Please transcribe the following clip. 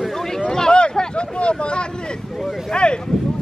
Hey, jump on, Mike. Hey.